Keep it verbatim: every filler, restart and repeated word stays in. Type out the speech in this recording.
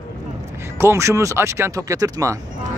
Komşumuz açken tok yatırtma.